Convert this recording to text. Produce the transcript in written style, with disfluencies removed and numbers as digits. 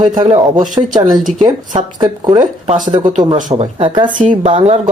হয়ে থাকলে অবশ্যই চ্যানেলটিকে সাবস্ক্রাইব করে পাশে দেখো তোমরা সবাই। 81, বাংলার।